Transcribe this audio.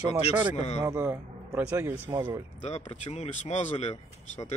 Все на шариках надо протягивать, смазывать. Да, протянули, смазали. Соответственно,